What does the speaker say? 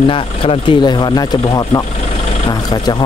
ໜ້າກາຣັນຕີເລີຍວ່າໜ້າຈະບໍ່ຮອດເນາະ ກໍຈະຮ